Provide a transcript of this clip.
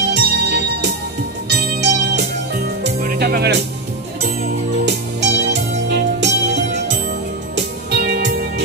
Bueno, ya.